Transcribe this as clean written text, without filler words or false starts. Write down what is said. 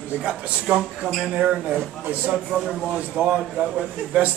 They got the skunk come in there, and my son brother-in-law's dog got went and investigated.